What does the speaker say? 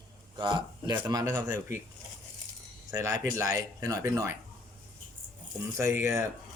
ก็แล้วแต่มันนะครับใส่พริก ใส่หลายเผ็ดหลายใส่หน่อยเผ็ดหน่อย ผมใส่แค่